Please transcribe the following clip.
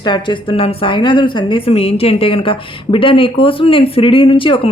Start చేస్తున్నాను. సాయినాథుని సందేశం ఏంటి అంటే కనుక, బిడ్డ నీ కోసం నేను షిరిడీ నుంచి ఒక